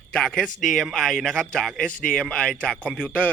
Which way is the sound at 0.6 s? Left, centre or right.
Centre.